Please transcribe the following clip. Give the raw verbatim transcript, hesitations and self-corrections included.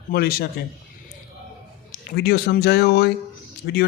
મળી શકે. વિડીયો સમજાયો હોય, વિડીયો.